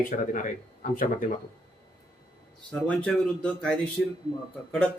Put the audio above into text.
इशारा देणार आहे आमच्या माध्यमातून? सर्वांच्या विरुद्ध कायदेशीर कडक.